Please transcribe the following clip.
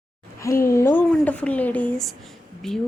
Hello wonderful ladies.